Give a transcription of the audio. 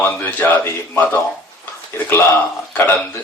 வந்து ஜாதி மதம் இதுக்கெல்லாம் கடந்து.